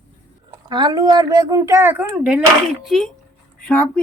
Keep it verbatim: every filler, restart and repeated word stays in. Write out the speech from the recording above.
আলু আর বেগুনটা এখন ঢেলে দিচ্ছি সব।